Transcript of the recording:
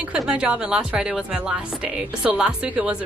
I quit my job and last Friday was my last day. So last week it was